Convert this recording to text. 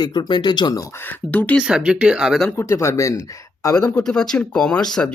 রিক্রুটমেন্টের জন্য দুটি সাবজেক্টে আবেদন করতে পারবেন। আবেদন করতে পারছেন কমার্স সাবজেক্ট।